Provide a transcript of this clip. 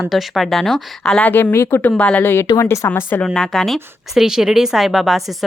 సంతోషపడ్డాను. అలాగే మీ కుటుంబాలలో ఎటువంటి సమస్యలున్నా కానీ శ్రీ షిరిడి సాయిబాబా ఆశీస్సులు.